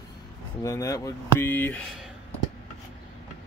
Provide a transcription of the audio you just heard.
And then that would be